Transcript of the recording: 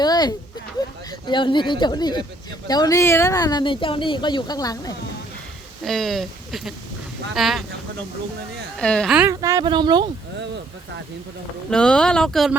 อ้ย เจ้าหนี้เจ้าหนี้เจ้าหนี้นั่นน่ะนี่เจ้าหนี้ก็อยู่ข้างหลังเลย เออ อ่ะ พนมรุ้งนะเนี่ย เออฮะได้พนมรุ้ง เออปราสาทหินพนมรุ้ง เหรอเราเกิดมา